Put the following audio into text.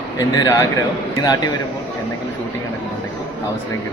എന്റെ ഒരു ആഗ്രഹം. ഈ നാട്ടിൽ വരുമ്പോൾ എന്തെങ്കിലും ഷൂട്ടിംഗ് നടക്കുന്നുണ്ടെങ്കിൽ അവസരം.